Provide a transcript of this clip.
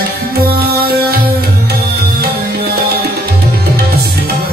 (no speech)